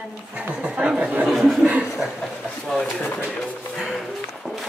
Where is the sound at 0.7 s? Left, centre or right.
Right.